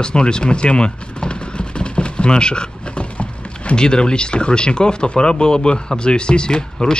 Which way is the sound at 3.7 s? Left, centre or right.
Left.